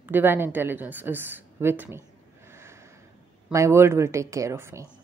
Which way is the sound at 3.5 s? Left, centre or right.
Centre.